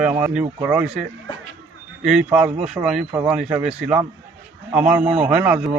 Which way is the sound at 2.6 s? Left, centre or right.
Centre.